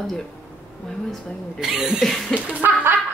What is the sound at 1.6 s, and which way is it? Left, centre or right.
Speech, centre.